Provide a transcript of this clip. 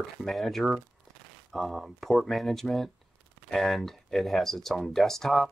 Manager, port management, and it has its own desktop.